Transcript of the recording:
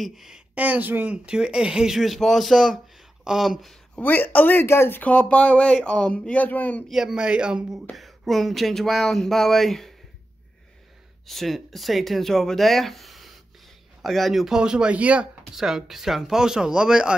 Answering to Jesus Poster. I leave you guys call, by the way. You guys want to get my room change around, by the way. Satan's over there. I got a new poster right here. So poster, I love it.